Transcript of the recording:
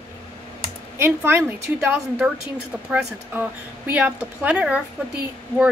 And finally, 2013 to the present, we have the planet Earth with the word